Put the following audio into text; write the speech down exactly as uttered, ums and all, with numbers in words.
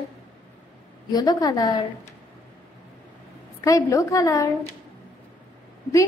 yellow color, sky blue color, green.